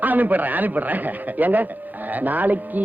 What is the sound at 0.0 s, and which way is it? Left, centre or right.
Speech, right.